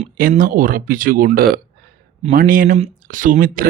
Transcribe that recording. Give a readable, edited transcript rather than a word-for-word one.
എന്ന് ഉറപ്പിച്ചുകൊണ്ട് മണിയനും സുമിത്ര.